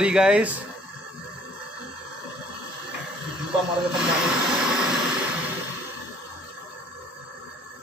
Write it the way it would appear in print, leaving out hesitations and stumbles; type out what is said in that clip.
Guys. जूता मार के।